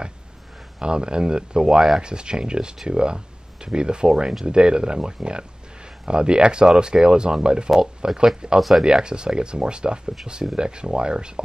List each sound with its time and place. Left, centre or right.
0.7 s speech: right
8.5 s speech: centre
8.8 s speech: right